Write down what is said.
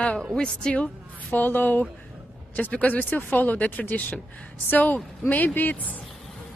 We still follow, just because we still follow the tradition. So maybe it's